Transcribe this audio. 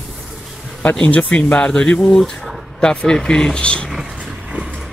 بعد اینجا فیلم برداری بود دفعه پیش.